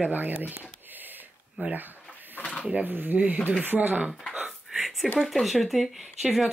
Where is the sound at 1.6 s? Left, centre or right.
Right.